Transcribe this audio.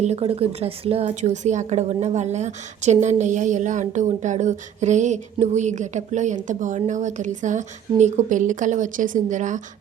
పెళ్ళికొడుకు డ్రెస్లో చూసి అక్కడ ఉన్న వాళ్ళ చిన్నన్నయ్య ఇలా అంటూ ఉంటాడు. రే, నువ్వు ఈ గెటప్లో ఎంత బాగున్నావో తెలుసా? నీకు పెళ్లి కళ వచ్చేసిందిరా.